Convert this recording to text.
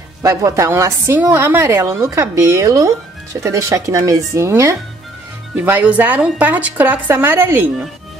Vai botar um lacinho amarelo no cabelo. Deixa eu até deixar aqui na mesinha. E vai usar um par de crocs amarelinho.